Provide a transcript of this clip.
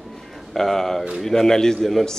Une analyse de notre